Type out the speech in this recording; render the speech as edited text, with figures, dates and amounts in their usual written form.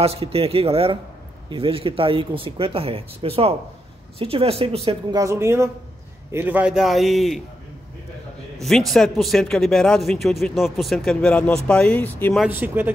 Que tem aqui, galera, e veja que tá aí com 50 Hz. Pessoal, se tiver 100% com gasolina, ele vai dar aí 27% que é liberado, 28, 29% que é liberado no nosso país e mais de 50